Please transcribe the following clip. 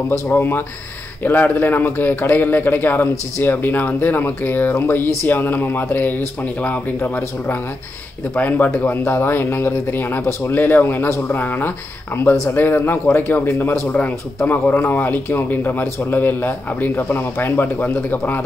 ரொம்ப சுலபமாக எல்லா இடத்துலையும் நமக்கு கடைகளில் கிடைக்க ஆரம்பிச்சிச்சு அப்படின்னா வந்து நமக்கு ரொம்ப ஈஸியாக வந்து நம்ம மாத்திரையை யூஸ் பண்ணிக்கலாம் அப்படின்ற மாதிரி சொல்கிறாங்க. இது பயன்பாட்டுக்கு வந்தால் தான் என்னங்கிறது தெரியும். ஆனால் இப்போ சொல்லையிலே அவங்க என்ன சொல்கிறாங்கன்னா 50% தான் குறைக்கும் அப்படின்ற மாதிரி சொல்கிறாங்க. சுத்தமாக கொரோனாவை அழிக்கும் அப்படின்ற மாதிரி சொல்லவே இல்லை. அப்படின்றப்ப நம்ம பயன்பாட்டுக்கு வந்ததுக்கப்புறம்.